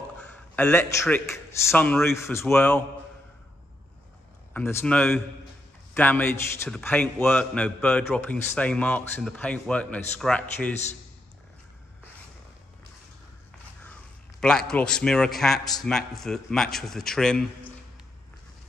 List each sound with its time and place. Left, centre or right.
0.2 s a man's voice: centre
4.6 s a man's voice: centre
14.4 s a man's voice: centre